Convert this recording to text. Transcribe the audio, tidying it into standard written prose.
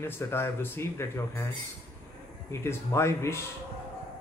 That I have received at your hands, it is my wish.